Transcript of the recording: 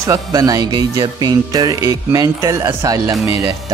वक्त बनाई गई जब पेंटर एक मेंटल असाइलम में रहता।